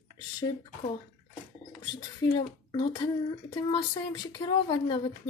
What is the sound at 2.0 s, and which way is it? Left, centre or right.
A child's voice, centre.